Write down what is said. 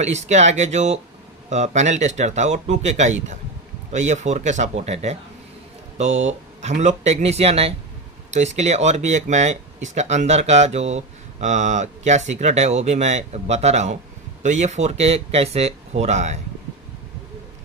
इसके आगे जो पैनल टेस्टर था वो 2K का ही था, तो ये 4K supported है। तो हम लोग टेक्नीशियन हैं, तो इसके लिए और भी एक मैं इसका अंदर का जो क्या सीक्रेट है वो भी मैं बता रहा हूँ। तो ये 4K कैसे हो रहा है।